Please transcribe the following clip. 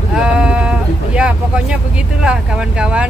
Ya pokoknya begitulah kawan-kawan.